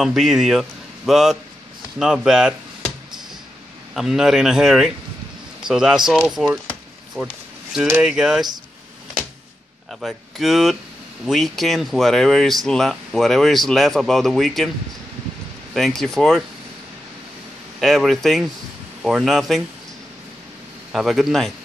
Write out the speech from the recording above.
Video, but not bad. I'm not in a hurry. So that's all for today, guys. Have a good weekend, whatever is left about the weekend. Thank you for everything or nothing. Have a good night.